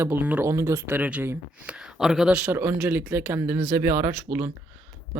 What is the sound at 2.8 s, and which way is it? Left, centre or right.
Speech, right.